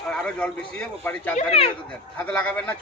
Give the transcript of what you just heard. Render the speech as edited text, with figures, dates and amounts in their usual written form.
আরো জল মিশিয়ে বাড়ির চারধারে মেঝেতে দেন, হাতে লাগাবেন না।